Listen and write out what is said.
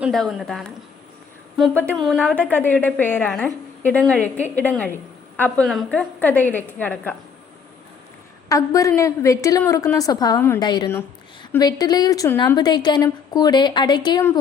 ഉണ്ടാകുന്നതാണ്. 33-ാമത്തെ കഥയുടെ പേരാണ് ഇടങ്ങഴിക്ക് ഇടങ്ങഴി. അപ്പോൾ നമുക്ക് കഥയിലേക്ക് കടക്കാം. അക്ബറിന് വെറ്റില മുറുക്കുന്ന സ്വഭാവമുണ്ടായിരുന്നു. വെറ്റിലയിൽ ചുണ്ണാമ്പ് തേക്കാനും കൂടെ അടയ്ക്കയും.